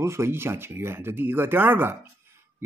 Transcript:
不是说一厢情愿，这第一个。第二个。